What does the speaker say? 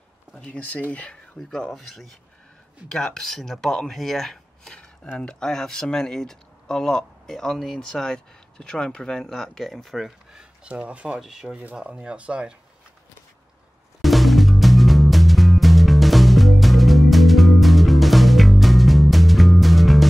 As you can see, we've got obviously gaps in the bottom here, and I have cemented a lot on the inside to try and prevent that getting through. So I thought I'd just show you that on the outside.